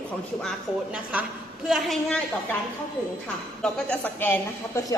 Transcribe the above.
ของ QR code นะคะ เพื่อให้ง่ายต่อการเข้าถึงค่ะ เราก็จะสแกนนะคะตัว